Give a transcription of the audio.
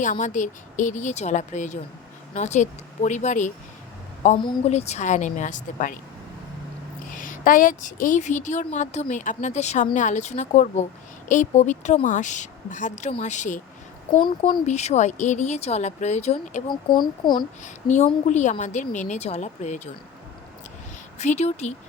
আমাদের এড়িয়ে চলা প্রয়োজন, নচেত পরিবারে অমঙ্গলের ছায়া নেমে আসতে পারে। তাই আজ এই ভিডিওর মাধ্যমে আপনাদের সামনে আলোচনা করব এই পবিত্র মাস ভাদ্র মাসে কোন কোন বিষয় এড়িয়ে চলা প্রয়োজন এবং কোন কোন নিয়মগুলি আমাদের মেনে চলা প্রয়োজন। ভিডিওটি